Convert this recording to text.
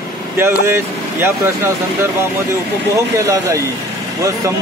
त्यावेळेस या प्रश्नासंदर्भामध्ये उपभोग केला जाईल व.